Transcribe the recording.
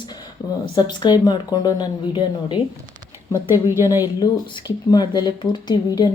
Subscribe ಮಾಡಿಕೊಂಡು ನನ್ನ video ನೋಡಿ. ಮತ್ತು ವೀಡಿಯೋನ ಎಲ್ಲೂ ಸ್ಕಿಪ್ ಮಾಡ್ದಲೇ ಪೂರ್ತಿ ವೀಡಿಯೋ.